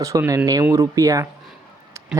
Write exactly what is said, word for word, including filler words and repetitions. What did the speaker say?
ને નેવું રૂપિયા.